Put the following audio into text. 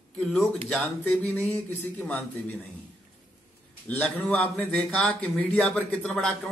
कि लोग जानते भी नहीं है, किसी की मानते भी नहीं। लखनऊ आपने देखा कि मीडिया पर कितना बड़ा आक्रमण।